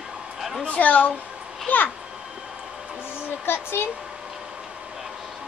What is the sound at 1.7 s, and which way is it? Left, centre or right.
Speech, left.